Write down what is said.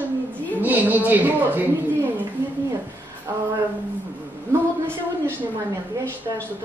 Не денег, Не денег, деньги. Не денег, нет, нет. Но вот на сегодняшний момент я считаю, что